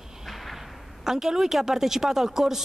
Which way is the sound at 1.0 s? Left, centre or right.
Centre.